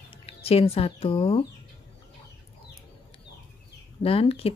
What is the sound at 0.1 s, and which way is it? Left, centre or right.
Speech, left.